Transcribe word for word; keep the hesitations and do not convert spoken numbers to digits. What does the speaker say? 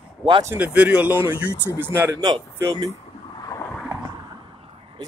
Watching the video alone on YouTube is not enough, you feel me? It's